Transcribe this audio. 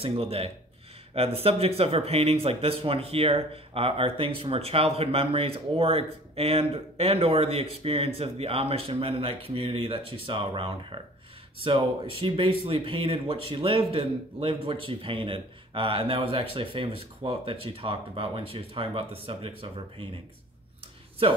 Single day. The subjects of her paintings, like this one here, are things from her childhood memories or the experience of the Amish and Mennonite community that she saw around her. So she basically painted what she lived and lived what she painted. And that was actually a famous quote that she talked about when she was talking about the subjects of her paintings. So